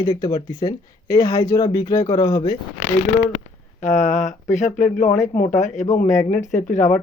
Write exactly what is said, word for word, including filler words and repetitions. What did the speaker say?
দেখতে পারতেছেন, এই হাইজোড়া বিক্রয় করা হবে। এগুলোর প্রেশার প্লেটগুলো অনেক মোটা এবং magnet safety rubber.